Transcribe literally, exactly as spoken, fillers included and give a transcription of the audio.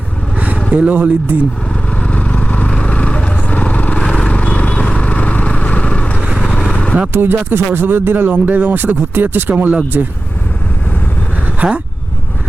এলো হোলির দিন। না, তুই যে আজকে সরস্বতীর দিনে লং ড্রাইভে আমার সাথে ঘুরতে যাচ্ছিস, কেমন লাগছে? হ্যাঁ।